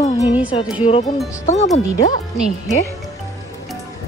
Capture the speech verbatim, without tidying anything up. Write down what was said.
Ini seratus euro pun setengah pun tidak nih ya.